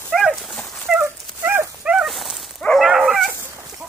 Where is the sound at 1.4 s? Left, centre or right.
Right.